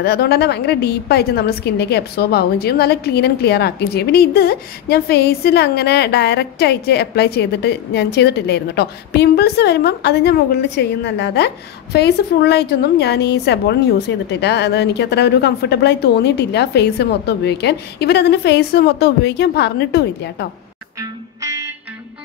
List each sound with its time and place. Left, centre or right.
0.0 s a woman's voice: left
21.4 s music: centre